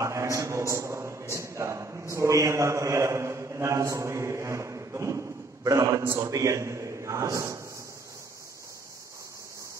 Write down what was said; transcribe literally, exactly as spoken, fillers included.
Dimensional box equation ഇതാണ്. ഇത് solve ചെയ്യാൻ എന്താണെന്ന് അറിയാലോ. എന്താണ് സോൾവ് ചെയ്ത് കഴിഞ്ഞാൽ നമുക്ക് കിട്ടും. ഇവിടെ നമ്മളിത് സോൾവ് ചെയ്യാൻ നിന്ന് കഴിഞ്ഞാൽ.